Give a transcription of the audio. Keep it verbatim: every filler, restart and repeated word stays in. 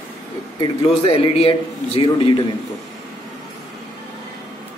It glows the L E D at zero digital input.